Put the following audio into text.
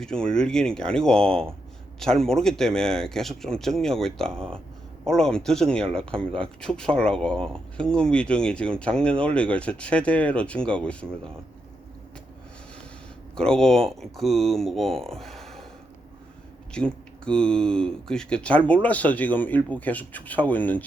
비중을 늘리는 게 아니고 잘 모르기 때문에 계속 좀 정리하고 있다. 올라가면 더 정리하려고 합니다. 축소하려고. 현금 비중이 지금 작년 올해가 최대로 증가하고 있습니다. 그리고 그 뭐고 지금 잘 몰라서 지금 일부 계속 축소하고 있는.